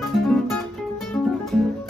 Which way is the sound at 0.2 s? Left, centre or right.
Centre.